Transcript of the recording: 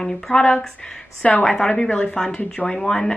New products. So I thought it'd be really fun to join one.